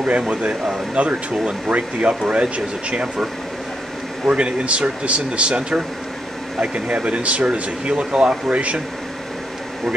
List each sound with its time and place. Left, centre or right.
0.0 s speech: right
4.3 s speech: right